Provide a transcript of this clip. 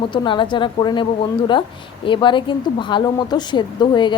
মতো নাড়াচাড়া করে নেব বন্ধুরা। এবারে কিন্তু ভালো মতো সেদ্ধ হয়ে গেছে।